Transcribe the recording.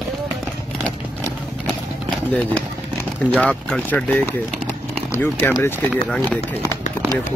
ले जी, Punjab culture day के new Cambridge के ये रंग देखें कितने।